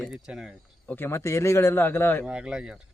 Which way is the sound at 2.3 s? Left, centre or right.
Centre.